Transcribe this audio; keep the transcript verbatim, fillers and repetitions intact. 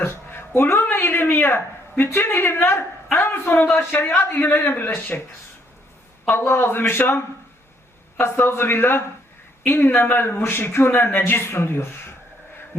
Ulûm-i ilmiye, bütün ilimler en sonunda şeriat ilimleriyle birleşecektir. Allah Azimüşşan Estağfirullah, innemel müşrikûne necisun diyor.